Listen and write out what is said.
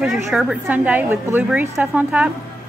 Was your sherbet sundae with blueberry stuff on top?